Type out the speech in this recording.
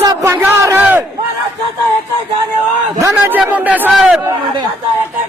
भंगार है. महाराष्ट्राचा एकच धन्यवाद. धनंजय मुंडे साहेब. महाराष्ट्राचा एकच.